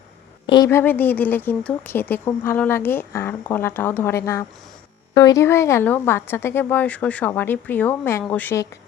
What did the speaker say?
এইভাবে দিয়ে দিলে কিন্তু খেতে খুব ভালো লাগে আর গলাটাও ধরে না। তৈরি হয়ে গেল বাচ্চা থেকে বয়স্ক সবারই প্রিয় ম্যাঙ্গো শেক।